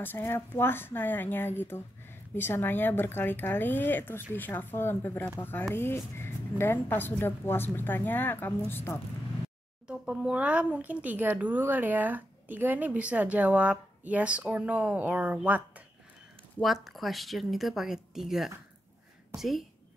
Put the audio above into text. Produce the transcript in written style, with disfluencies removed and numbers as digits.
Saya puas nanyanya gitu. Bisa nanya berkali-kali, terus di shuffle sampai berapa kali, dan pas sudah puas bertanya, kamu stop. Untuk pemula mungkin tiga dulu kali ya. Tiga ini bisa jawab yes or no or what. What question itu pakai tiga. See?